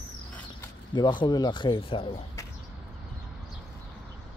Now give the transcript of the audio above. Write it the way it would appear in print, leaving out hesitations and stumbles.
Debajo de la G0.